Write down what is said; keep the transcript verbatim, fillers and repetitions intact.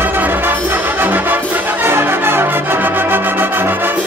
(no speech)